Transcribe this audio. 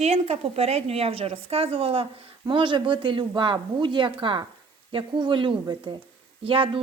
Начинка, попередньо я вже розказувала, може бути люба, будь-яка, яку ви любите. Я